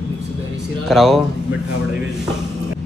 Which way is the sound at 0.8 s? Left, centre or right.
Centre.